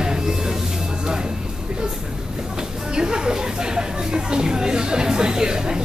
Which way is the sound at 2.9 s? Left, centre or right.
Right.